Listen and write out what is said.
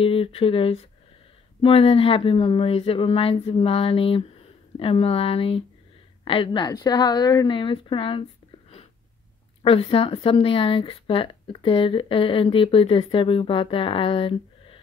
Beauty triggers more than happy memories. It reminds Melanie, or Melanie, I'm not sure how her name is pronounced, of something unexpected and deeply disturbing about that island.